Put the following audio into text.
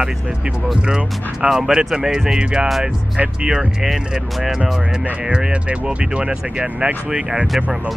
Obviously, as people go through. But it's amazing, you guys. If you're in Atlanta or in the area, they will be doing this again next week at a different location.